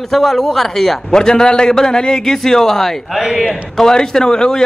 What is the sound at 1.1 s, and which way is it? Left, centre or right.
A man's voice, centre.